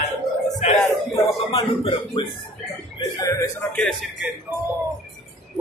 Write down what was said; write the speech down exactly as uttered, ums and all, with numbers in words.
O sea, es un trabajo a mano, pero pues eso, eso no quiere decir que no.